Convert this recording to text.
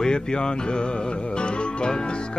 Way up yonder above the sky.